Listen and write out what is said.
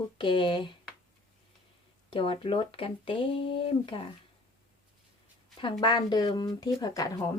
ผู้แก่ จอดรถกันเต็มค่ะ ทางบ้านเดิมที่ผักกาดหอม